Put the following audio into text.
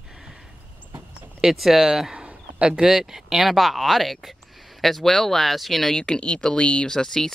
It's a good antibiotic, as well as, you know, you can eat the leaves. I see